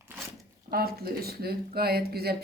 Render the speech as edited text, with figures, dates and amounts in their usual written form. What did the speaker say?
Altlı üstlü gayet güzel.